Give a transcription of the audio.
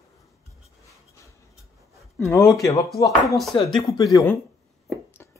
Ok, on va pouvoir commencer à découper des ronds.